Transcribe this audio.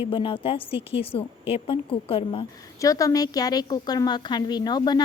બનાવતા શીખીશું, એ પણ કુકરમાં. જો તમે ક્યારેય કુકરમાં ખાંડવી ન બનાવી.